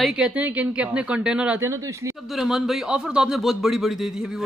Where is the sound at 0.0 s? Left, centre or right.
Centre.